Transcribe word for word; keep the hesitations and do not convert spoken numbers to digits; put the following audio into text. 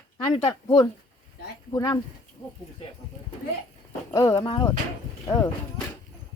หามีตัดพูน พูนน้ำ เออเอามาโลดเออ